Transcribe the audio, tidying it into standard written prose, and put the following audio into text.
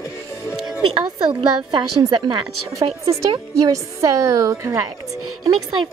We also love fashions that match, right, sister? You are so correct. It makes life